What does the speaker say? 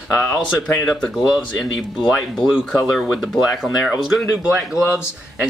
I also painted up the gloves in the light blue color with the black on there. I was going to do black gloves and